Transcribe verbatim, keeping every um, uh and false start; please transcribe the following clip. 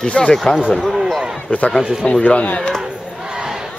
Aquí sí se cansan. Esta cancha está muy grande.